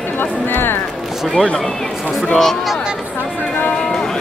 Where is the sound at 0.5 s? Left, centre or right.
Left.